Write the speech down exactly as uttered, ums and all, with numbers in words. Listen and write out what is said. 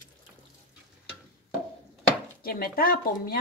Και μετά από μια